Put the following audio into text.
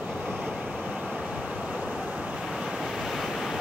(no speech)